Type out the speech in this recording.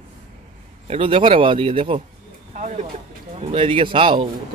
একটু দেখো রে বা, ওদিকে দেখো, তোমরা এদিকে চাও।